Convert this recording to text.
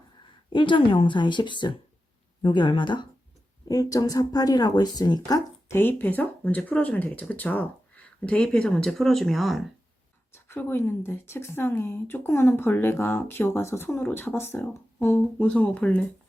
1.04의 10승. 요게 얼마다? 1.48이라고 했으니까 대입해서 문제 풀어주면 되겠죠. 그쵸? 대입해서 문제 풀어주면, 자, 풀고 있는데 책상에 조그마한 벌레가 기어가서 손으로 잡았어요. 무서워 벌레.